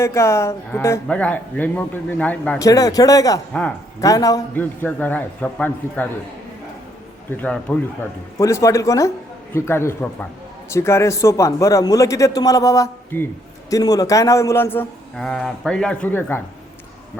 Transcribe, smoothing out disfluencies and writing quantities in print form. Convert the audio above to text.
का कुठे? बरं आहे, लई मोठे बी नाही बारके. खेड खेड आहे का? हां. काय नाव आहे? 150 घर आहे, सोपान शिकारे, तिथला पोलीस पाटील. पोलीस पाटील कोण आहे? शिकारे सोपान. चिकारे सोपान. बरं, मुलं किती आहेत तुम्हाला बाबा? तीन. तीन मुलं. काय नाव आहे मुलांचं? पहिला सूर्यकांत.